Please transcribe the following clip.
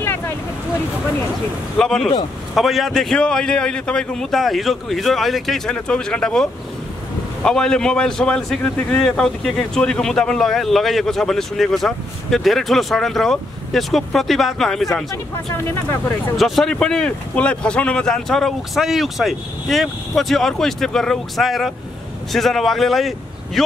ल भन्नुहोस्, अब यहाँ देखियो अहिले तपाईँको मुद्दा हिजो अहिले केही छैन, 24 घन्टा भयो। अब अहिले मोबाइल सोबाइल सिक्री तिक्री यताउति के के चोरीको मुद्दा पनि लगाइएको छ भन्ने सुनिएको छ। यो धेरै ठुलो षड्यन्त्र हो, यसको प्रतिवादमा हामी जान्छौँ। जसरी पनि उसलाई फसाउनमा जान्छ र उक्साई उक्साई एकपछि अर्को स्टेप गरेर उक्साएर सिर्जना वाग्लेलाई यो।